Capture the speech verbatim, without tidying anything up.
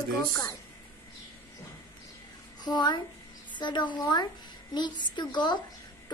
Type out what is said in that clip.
This. Go-kart. Horn. So the horn needs to go.